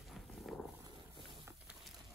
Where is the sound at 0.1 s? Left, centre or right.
Centre.